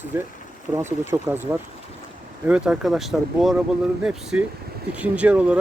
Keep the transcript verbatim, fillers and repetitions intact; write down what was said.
Size Fransa'da çok az var. Evet arkadaşlar, bu arabaların hepsi ikinci el olarak.